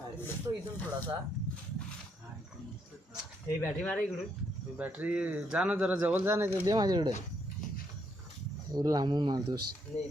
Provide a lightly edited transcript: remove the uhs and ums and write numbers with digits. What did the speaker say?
दिसतो इथून थोडासा. हे बॅटरी मारा इकडून. बॅटरी जा ना जरा जवळ जा, नाही तर दे माझ्याकडे. एवढं लांबून मारतोस. नाही.